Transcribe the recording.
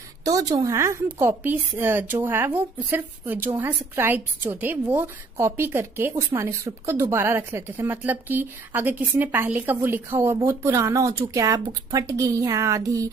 तो जो है हम कॉपी जो है वो सिर्फ जो है स्क्राइब्स जो थे वो कॉपी करके उस मैन्युस्क्रिप्ट को दोबारा रख लेते थे। मतलब कि अगर किसी ने पहले का वो लिखा हुआ बहुत पुराना हो चुका है, बुक्स फट गई हैं आधी।